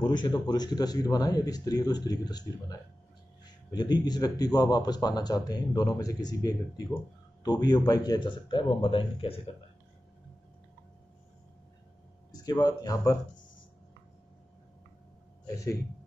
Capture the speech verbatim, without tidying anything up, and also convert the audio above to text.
पुरुष है तो पुरुष की तस्वीर बनाए, यदि स्त्री है तो स्त्री की तस्वीर बनाए। तो यदि इस व्यक्ति को आप वापस पाना चाहते हैं, इन दोनों में से किसी भी एक व्यक्ति को, तो भी ये उपाय किया जा सकता है, वो हम बताएंगे कैसे करना है। इसके बाद यहाँ पर ऐसे ही।